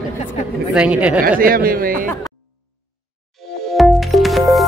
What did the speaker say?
Thank you. Terima kasih ya, Mimi.